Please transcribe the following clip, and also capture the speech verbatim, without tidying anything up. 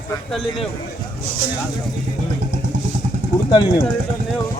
સુડતાલીસ નેવું. સુડતાલીસ નેવું. નેવું.